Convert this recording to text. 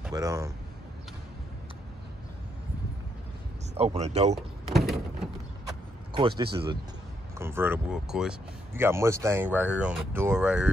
But open the door. Of course, this is a convertible, of course. You got Mustang right here on the door right here.